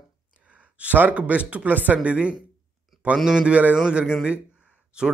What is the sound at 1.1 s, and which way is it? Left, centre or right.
Speech, right.